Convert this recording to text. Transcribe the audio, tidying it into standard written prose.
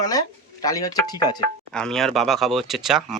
মানে টালি হচ্ছে ঠিক আছে। আমি আর বাবা খাবো হচ্ছে চা।